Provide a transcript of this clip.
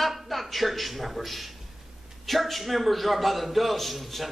Not church members. Church members are by the dozens and